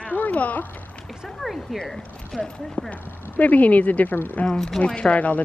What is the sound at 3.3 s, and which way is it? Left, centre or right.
Speech, left.